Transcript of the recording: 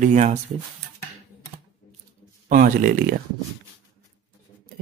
यहाँ से 5 ले लिया।